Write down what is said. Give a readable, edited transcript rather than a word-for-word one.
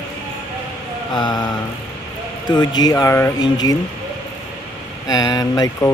2GR engine, and my